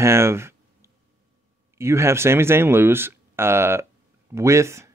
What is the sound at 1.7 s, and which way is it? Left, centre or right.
Speech, right.